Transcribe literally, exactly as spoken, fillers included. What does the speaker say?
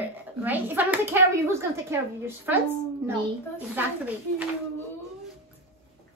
Right? If I don't take care of you, who's gonna take care of you? Your friends? No. Me. Exactly. Cute.